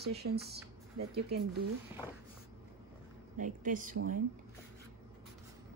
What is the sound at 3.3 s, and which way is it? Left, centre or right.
Speech, right.